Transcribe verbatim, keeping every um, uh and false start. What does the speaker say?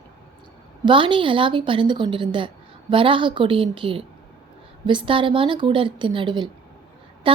வானை அளாவி பறந்து கொண்டிருந்த வராக கொடியின் கீழ் விஸ்தாரமான கூடாரத்தின் நடுவில்.